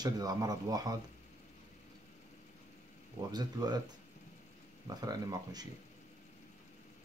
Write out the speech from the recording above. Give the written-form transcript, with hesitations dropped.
شدد على مرض واحد، وبذات الوقت ما فرقني معكم شيء.